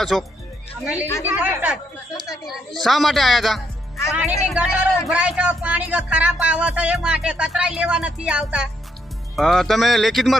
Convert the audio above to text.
છો? શા માટે આવ્યા હતા? પાણીની ગટરો ઉભરાય છે, પાણી ખરાબ આવે છે, એ માટે કચરા લેવા નથી આવતા. તમે લેખિતમાં.